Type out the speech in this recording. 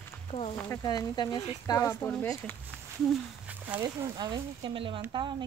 Esta cadenita me asustaba por veces. A veces que me levantaba me